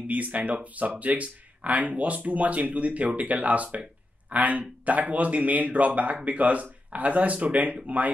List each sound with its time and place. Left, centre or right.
0.0 s speech: right